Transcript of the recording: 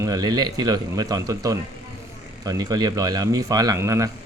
เละๆที่เราเห็นเมื่อตอนต้นๆ ตอนนี้ก็เรียบร้อยแล้วมีฝาหลังนะ